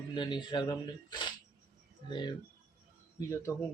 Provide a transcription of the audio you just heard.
ને ઇન્સ્ટાગ્રામને. ને બીજો તો હું.